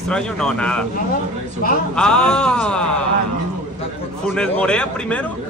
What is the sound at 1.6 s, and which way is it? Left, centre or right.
Speech, left.